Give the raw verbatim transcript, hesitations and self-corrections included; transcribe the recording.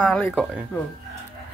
Kok. Oh.